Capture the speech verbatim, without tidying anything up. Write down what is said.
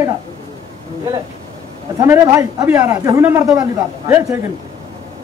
अच्छा मेरे भाई अभी आ रहा है, ना मर्दों वाली बात। एक सेकंड।